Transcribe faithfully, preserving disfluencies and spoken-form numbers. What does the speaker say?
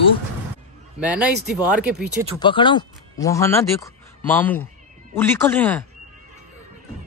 मैं ना इस दीवार के पीछे छुपा खड़ा हूँ, वहां ना देखो मामू वो निकल रहे हैं।